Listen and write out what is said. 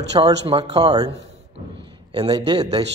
Charged my card, and they did. They